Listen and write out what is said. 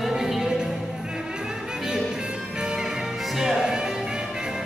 Here, 4, 5.